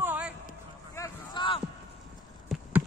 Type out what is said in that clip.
1、2、3。